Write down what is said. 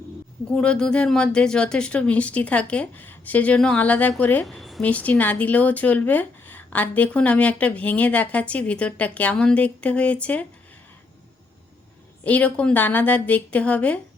গুঁড়ো দুধের মধ্যে যথেষ্ট মিষ্টি থাকে, সেজন্য আলাদা করে মিষ্টি না দিলেও চলবে। আর দেখুন, আমি একটা ভেঙে দেখাচ্ছি ভিতরটা কেমন দেখতে হয়েছে। এইরকম দানাদার দেখতে হবে।